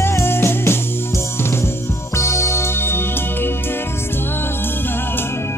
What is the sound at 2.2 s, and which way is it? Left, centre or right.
Music, left.